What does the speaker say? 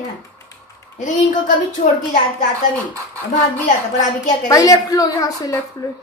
ये तो इनको कभी छोड़ के जाता भी और भाग भी जाता, पर अभी क्या करें? भाई लेफ्ट लो, यहाँ से लेफ्ट लो।